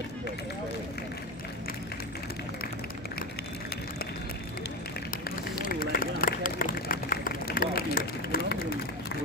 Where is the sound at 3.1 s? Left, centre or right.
Left.